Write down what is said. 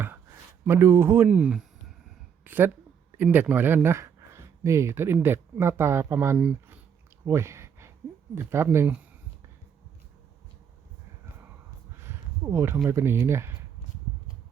มาดูหุ้น SET Index หน่อยแล้วกันนะ นี่ SET Index หน้าตาประมาณ โอ้ย เดี๋ยวแป๊บหนึ่ง โอ้ทำไมเป็นอย่างนี้เนี่ย